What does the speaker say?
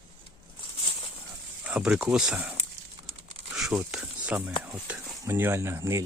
Абрикоса, шот, саме от маніальна гниль.